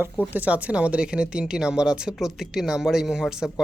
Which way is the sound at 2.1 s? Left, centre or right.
Centre.